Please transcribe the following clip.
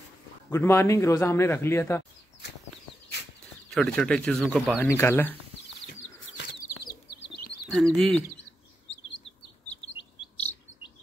Good morning. रोज़ा हमने रख लिया था, छोटे छोटे चीज़ों को बाहर निकाला। हाँ जी।